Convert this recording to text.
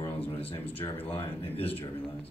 Orleans when his name was Jeremy Lyons. Name is Jeremy Lyons.